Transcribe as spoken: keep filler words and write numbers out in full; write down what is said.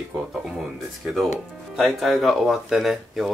いこうと思うんですけど、大会が終わってね、よ。